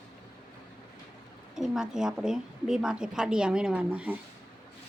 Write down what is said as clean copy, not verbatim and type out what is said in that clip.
એમાંથી આપણે બીમાંથી ફાડિયા વીણવાના હે.